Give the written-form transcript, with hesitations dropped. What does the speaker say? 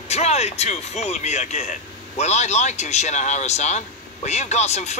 Try to fool me again. Well, I'd like to, Shinohara-san, but you've got some